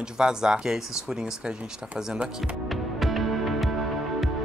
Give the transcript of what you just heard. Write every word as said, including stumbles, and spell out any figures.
Vazar, que é esses furinhos que a gente tá fazendo aqui.